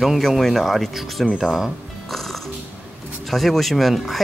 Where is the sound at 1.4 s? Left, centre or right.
Centre.